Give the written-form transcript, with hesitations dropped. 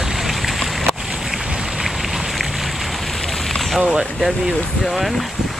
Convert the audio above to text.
Oh, what W is doing.